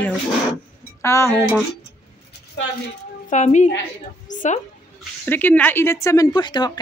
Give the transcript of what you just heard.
ها هما famille صح، ولكن العائلة الثمن بوحدها.